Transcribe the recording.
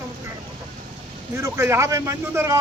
మీరు ఒక 50 మంది ఉన్నారు.